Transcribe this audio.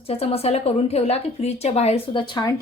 त्याचा मसाला करून ठेवला की फ्रीजच्या बाहेर सुद्धा छान.